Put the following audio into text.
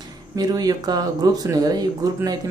మీరు ఈ యొక్క గ్రూప్స్ ఉన్నాయి కదా, ఈ గ్రూప్ని అయితే.